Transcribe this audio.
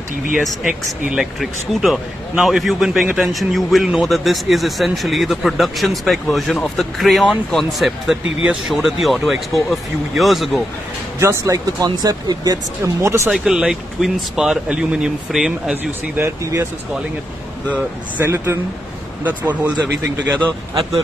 TVS X electric scooter. Now, if you've been paying attention, you will know that this is essentially the production spec version of the Crayon concept that TVS showed at the Auto Expo a few years ago. Just like the concept, it gets a motorcycle-like twin spar aluminium frame. As you see there, TVS is calling it the Zeletin. That's what holds everything together. At the